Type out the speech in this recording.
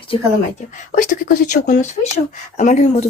Цих елементів. Ось такий козачок у нас вийшов. Малюємо тут.